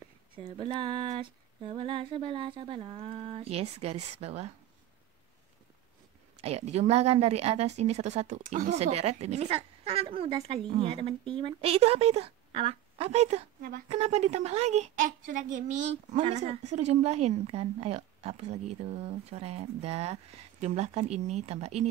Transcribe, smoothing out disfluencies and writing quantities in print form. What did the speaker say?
11, 11, 11, 11. Yes, garis bawah. Ayo, dijumlahkan dari atas ini satu-satu. Ini sederet, ini sangat mudah sekali ya, teman-teman. Itu apa itu? Apa? Apa itu? Apa? Kenapa ditambah lagi? Sudah gaming. Mami suruh jumlahin kan. Ayo, hapus lagi itu, coret. Dah, jumlahkan ini tambah ini.